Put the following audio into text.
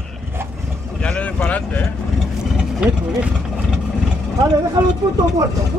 Ya le doy para adelante, ¿eh? Vale, déjalo en punto muerto.